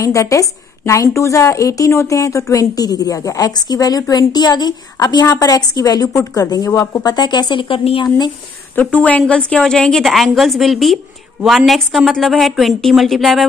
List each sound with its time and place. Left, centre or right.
0.0 s a woman's voice: left
2.7 s a woman's voice: left
4.9 s a woman's voice: left
7.0 s speech: left
8.7 s a woman's voice: left
9.6 s a woman's voice: centre